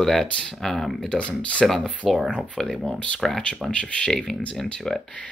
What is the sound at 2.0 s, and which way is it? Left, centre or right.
Speech, centre.